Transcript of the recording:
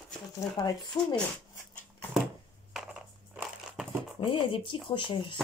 Ça pourrait paraître fou, mais non. Vous voyez, il y a des petits crochets. Je